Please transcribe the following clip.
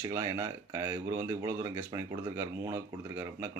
ஏன்னா இவர் வந்து இவ்வளோ தூரம் கெஸ் பண்ணி கொடுத்துருக்காரு, 3 கொடுத்துருக்காரு அப்படின்னா.